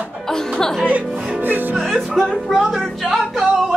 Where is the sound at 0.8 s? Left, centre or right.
Right.